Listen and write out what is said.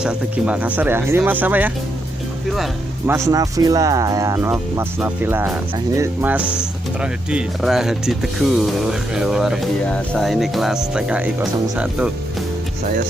Strategi Makassar ya. Ini Mas apa ya? Nafila. Mas Nafila ya, maaf Mas Nafila. Nah, ini Mas Rahadi. Rahadi Teguh, luar biasa. Ini kelas TKI 01. Saya